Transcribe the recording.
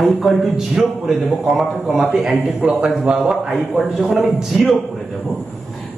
Equal to 0 করে দেবো, কমাতে কমাতে অ্যান্টি ক্লকওয়াইজ বরাবর I equal to যখন আমি 0 করে দেবো।